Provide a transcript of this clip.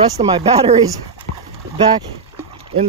Rest of my batteries back in.